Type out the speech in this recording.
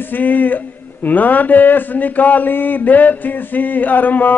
تھیسی، نہ ݙیس نکالی ݙے تھیسی ارمان۔